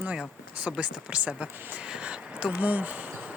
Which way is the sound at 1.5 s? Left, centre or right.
Right.